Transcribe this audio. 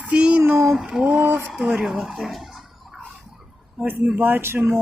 Постійно повторювати. Ось ми бачимо.